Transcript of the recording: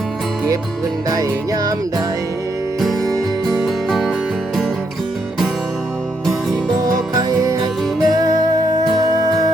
เก็บเงินได้ยามใด สิบอกให้อีแม่